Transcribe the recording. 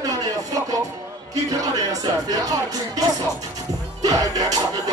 Down there, fuck up. Keep your honor yourself. Your heart bust up. Tell them.